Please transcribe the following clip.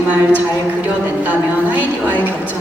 정말 잘 그려낸다면 하이디와의 격차는